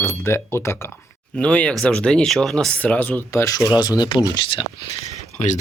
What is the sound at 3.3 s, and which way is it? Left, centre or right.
Speech, left.